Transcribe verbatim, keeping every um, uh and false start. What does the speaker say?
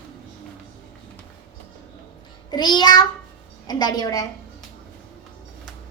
റിയ, എന്താടി അവിടെ?